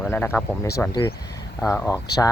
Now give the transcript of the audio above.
แล้วนะครับผมในส่วนที่ออกช้า